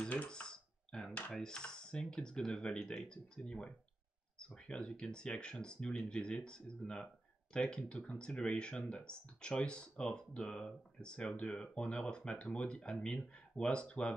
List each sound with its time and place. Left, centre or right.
0.3 s typing: centre
1.3 s speech: centre